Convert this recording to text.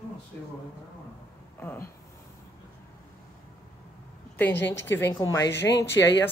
Ó. Tem gente que vem com mais gente, e aí